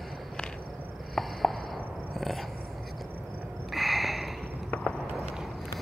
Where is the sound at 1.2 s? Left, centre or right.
Centre.